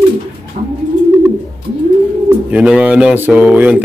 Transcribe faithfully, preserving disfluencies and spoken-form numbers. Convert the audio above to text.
Yun na nga, ano, so yun.